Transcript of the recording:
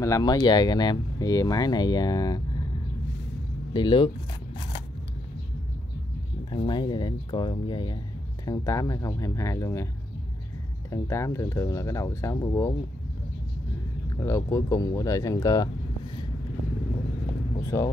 15 mới về rồi anh em. Thì máy này đi lướt tháng mấy để coi không dây, tháng 8 2022 luôn nè. Tháng 8 thường thường là cái đầu 64, cái đầu cuối cùng của đời xăng cơ. Một số.